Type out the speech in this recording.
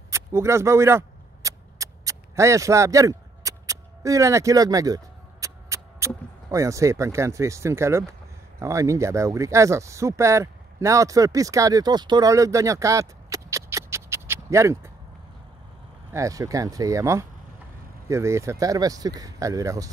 Ugrasz be újra. Helyes láb, gyerünk! Ülj le neki, lögd meg őt! Olyan szépen kentréztünk előbb. Na, majd mindjárt beugrik. Ez a szuper! Ne add föl, piszkáld őt ostorral, lögd a nyakát! Gyerünk! Első kentréje ma. Jövő hétre terveztük, előre hoztuk.